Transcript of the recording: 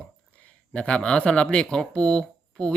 นะครับเอาสำหรับเลขของปูผู้